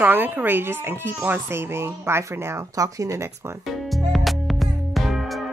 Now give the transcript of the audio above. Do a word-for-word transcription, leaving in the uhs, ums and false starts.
Strong and courageous and keep on saving. Bye for now. Talk to you in the next one.